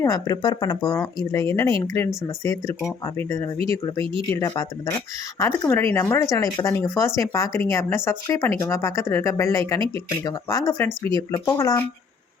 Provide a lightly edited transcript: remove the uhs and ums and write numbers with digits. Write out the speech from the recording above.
நம்ம ப்ரிப்பேர் பண்ண போகிறோம், இதில் என்னென்ன இன்க்ரீடியன்ஸ் நம்ம சேர்த்துருக்கோம் அப்படின்றத நம்ம வீடியோக்குள்ளே போய் டீட்டெயிலாக பார்த்துட்டு இருந்தாலும், அதுக்கு முன்னாடி நம்மளோட சேனலை இப்போ தான் நீங்கள் ஃபர்ஸ்ட் டைம் பார்க்குறீங்க அப்படின்னா சப்ஸ்கிரைப் பண்ணிக்கோங்க. பக்கத்தில் இருக்க பெல் ஐக்கானே கிளிக் பண்ணிக்கோங்க. வாங்க ஃப்ரெண்ட்ஸ், வீடியோக்குள்ளே போகலாம்.